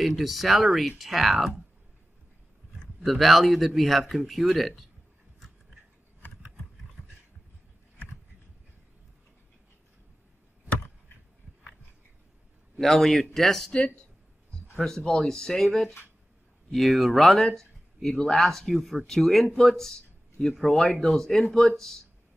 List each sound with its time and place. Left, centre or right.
0.0 s speech: centre
3.0 s speech: centre
12.8 s speech: centre
13.7 s speech: centre
15.0 s speech: centre